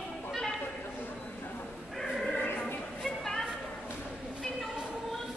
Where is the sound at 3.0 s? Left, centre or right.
Centre.